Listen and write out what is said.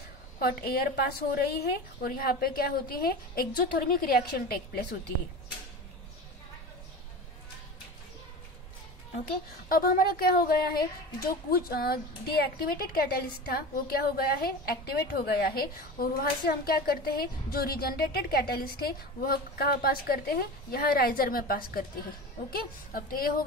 Hot air pass हो रही है और यहाँ पे क्या होती है, exothermic reaction take place होती है। ओके, अब हमारा क्या हो गया है, जो कुछ डीएक्टिवेटेड कैटलिस्ट था वो क्या हो गया है, एक्टिवेट हो गया है। और वहां से हम क्या करते हैं, जो रिजनरेटेड कैटलिस्ट है वह कहाँ पास करते हैं, यहाँ राइजर में पास करते हैं। ओके, अब तो ये हो।